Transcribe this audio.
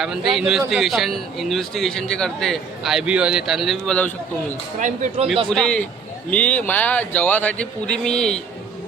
काय म्हणते, इन्व्हेस्टिगेशन जे करते IB वाले, त्यांना बी बोलावू शकतो मी. Crime petrol. मी माझ्या जवासाठी पुरी मी.